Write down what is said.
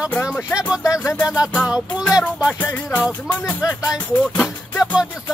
Programa. Chegou dezembro, é Natal, puleiro baixa é giral, se manifestar em coxa. Depois de São